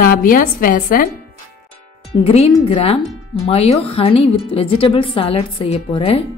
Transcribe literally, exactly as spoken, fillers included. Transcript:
Rabia's Fashion. Green gram mayo honey with vegetable salad செய்ய போகிறேன்.